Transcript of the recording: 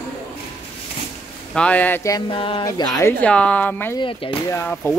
Rồi cho em gửi cho mấy chị phụ.